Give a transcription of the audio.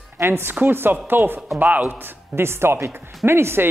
And schools of thought about this topic. Many say